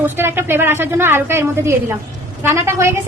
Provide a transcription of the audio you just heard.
রোস্টের একটা ফ্লেভার আসার জন্য আলুটা এর মধ্যে দিয়ে দিলাম। রান্নাটা হয়ে গেছে।